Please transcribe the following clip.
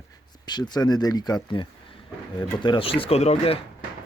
Przeceny delikatnie, bo teraz wszystko drogie.